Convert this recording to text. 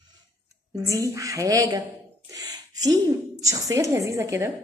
دي حاجة. في شخصيات لذيذة كده.